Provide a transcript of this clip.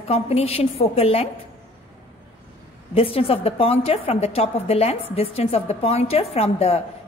Combination focal length, distance of the pointer from the top of the lens, distance of the pointer from the